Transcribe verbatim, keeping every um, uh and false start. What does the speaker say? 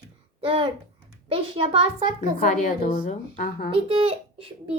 dört, beş yaparsak Yukarıya kazanıyoruz. doğru. Aha. Bir de bir.